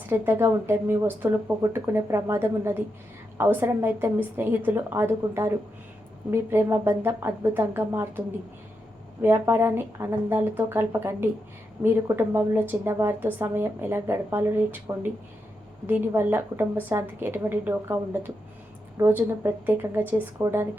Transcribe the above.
అశ్రద్ధగా ఉంటే మీ వస్తువులు పోగొట్టుకునే ప్రమాదం ఉన్నది. అవసరమైతే మీ స్నేహితులు ఆదుకుంటారు. మీ ప్రేమ బంధం అద్భుతంగా మారుతుంది. వ్యాపారాన్ని ఆనందాలతో కలపకండి. మీరు కుటుంబంలో చిన్నవారితో సమయం ఎలా గడపాలో నేర్చుకోండి. దీనివల్ల కుటుంబ శాంతికి ఎటువంటి డోకా ఉండదు. రోజును ప్రత్యేకంగా చేసుకోవడానికి.